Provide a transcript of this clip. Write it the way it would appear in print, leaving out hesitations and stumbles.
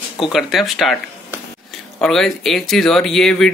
को करते हैं अब स्टार्ट। और गाइस एक चीज़ और, ये वीडियो।